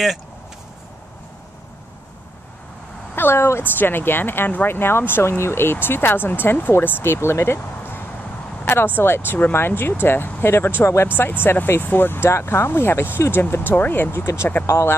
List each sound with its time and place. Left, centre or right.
3.2 s a woman's voice: left
3.6 s speech: left
12.3 s speech: left